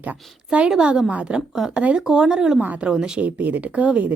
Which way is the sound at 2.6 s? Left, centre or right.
Right.